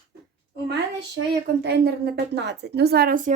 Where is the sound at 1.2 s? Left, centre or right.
Right.